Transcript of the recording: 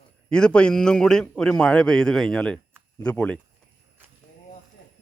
ഇതിപ്പോൾ ഇന്നും കൂടി ഒരു മഴ പെയ്ത് കഴിഞ്ഞാൽ ഇത് പൊളി.